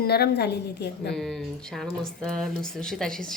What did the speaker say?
नरम झालेली ती एकदम. छान मस्त लुसलुशीत अशी.